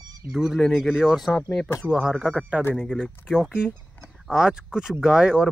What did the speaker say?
दूध लेने के लिए और साथ में पशु आहार का कट्टा देने के लिए, क्योंकि आज कुछ गाय और।